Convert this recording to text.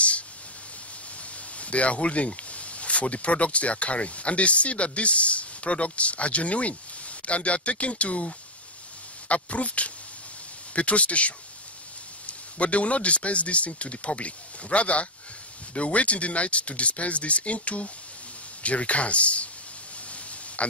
They are holding for the products they are carrying. And they see that these products are genuine and they are taken to approved petrol station. But they will not dispense this thing to the public. Rather, they wait in the night to dispense this into jerrycans. And